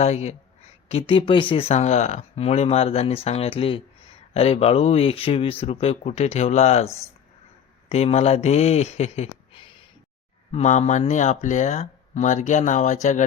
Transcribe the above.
किती पैसे सांगा. मुळे महाराजांनी सांगितले, अरे बाळू, 120 रुपये कुठे ठेवलास ते मला दे. मामांनी आपल्या मरग्या नावाच्या.